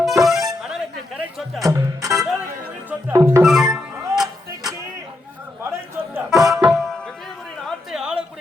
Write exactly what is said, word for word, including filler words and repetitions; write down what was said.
கடலுக்கு கரை சொந்த, உடலுக்கு உயிர் சொந்த, நாட்டுக்கு படை சொந்த, விஜயபுரி நாட்டை ஆளக்கூடிய.